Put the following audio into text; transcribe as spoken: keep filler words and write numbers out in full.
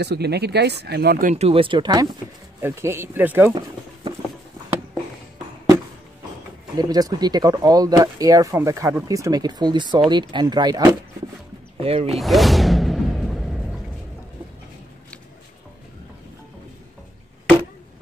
Just quickly make it, guys. I'm not going to waste your time. Okay, let's go. Let me just quickly take out all the air from the cardboard piece to make it fully solid and dried up. Here we go.